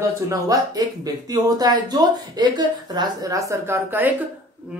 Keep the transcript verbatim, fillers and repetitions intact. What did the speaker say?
चुना हुआ एक व्यक्ति होता है जो एक राज्य सरकार का एक।